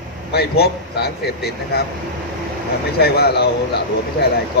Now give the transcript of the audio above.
ไม่พบสารเสพติดนะครับ ไม่ใช่ว่าเราหละหลวมไม่ใช่อะไร